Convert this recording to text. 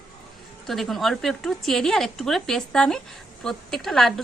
তো দেখুন অল্প একটু চেরি আর একটু করে পেস্তা আমি প্রত্যেকটা লাড্ডু।